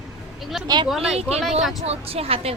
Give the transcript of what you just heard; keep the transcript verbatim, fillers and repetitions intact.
এগুলো শুধু গলায় গলায় কাজ হচ্ছে হাতের।